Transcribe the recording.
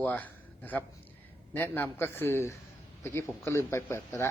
นะครับ แนะนำก็คือเมื่อกี้ผมก็ลืมไปเปิดไปแล้ว